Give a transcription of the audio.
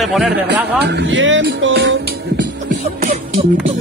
De poner de braga. Tiempo.